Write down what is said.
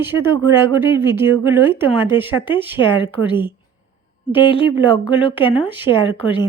শুধু ঘোরাঘুরির ভিডিওগুলোই তোমাদের সাথে শেয়ার করি, ডেইলি ব্লগগুলো কেন শেয়ার করি।